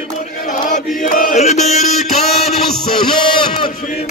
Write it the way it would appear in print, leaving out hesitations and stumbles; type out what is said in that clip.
الأمريكان والصهيون.